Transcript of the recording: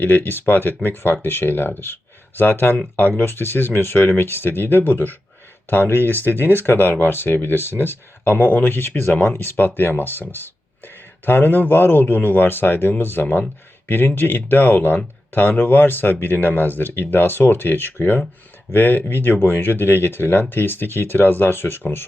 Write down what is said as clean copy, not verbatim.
İle ispat etmek farklı şeylerdir. Zaten agnostisizmin söylemek istediği de budur. Tanrı'yı istediğiniz kadar varsayabilirsiniz ama onu hiçbir zaman ispatlayamazsınız. Tanrı'nın var olduğunu varsaydığımız zaman birinci iddia olan Tanrı varsa bilinemezdir iddiası ortaya çıkıyor ve video boyunca dile getirilen teistik itirazlar söz konusu.